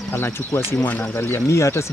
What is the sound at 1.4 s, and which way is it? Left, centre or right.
Speech, left.